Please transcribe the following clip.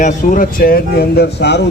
આ સુરત શહેરની અંદર સારું.